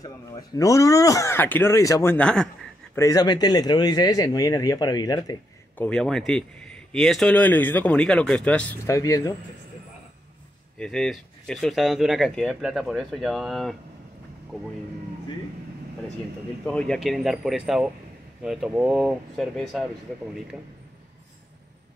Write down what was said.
No, no, no, no. Aquí no revisamos nada. Precisamente el letrero dice ese, no hay energía para vigilarte. Confiamos en ti. Y esto es lo de Luisito Comunica, lo que estás viendo. Esto está dando una cantidad de plata por eso, ya va como en 300.000 pesos ya quieren dar por esta, donde tomó cerveza Luisito Comunica.